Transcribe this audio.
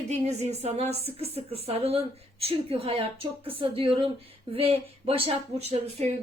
Sevdiğiniz insana sıkı sıkı sarılın. Çünkü hayat çok kısa diyorum ve Başak Burçları.